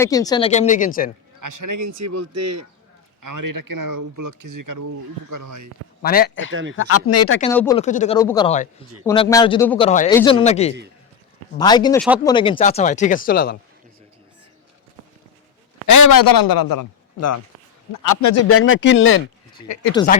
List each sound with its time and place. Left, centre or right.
0.0 s speech: centre
1.4 s speech: right
3.2 s speech: right
6.0 s speech: left
6.5 s speech: right
6.7 s speech: left
7.5 s speech: centre
7.8 s speech: left
8.2 s speech: centre; by 13.6 s left
15.9 s a man's voice: left
17.2 s speech: left
17.9 s a man's voice: left
18.4 s speech: left